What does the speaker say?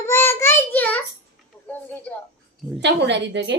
ચકુડા દીધો કે.